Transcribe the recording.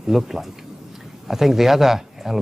look like. I think the other